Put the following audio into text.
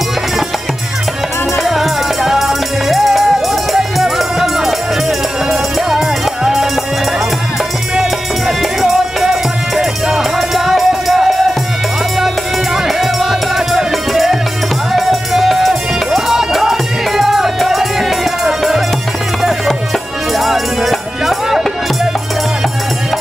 क्या जाने।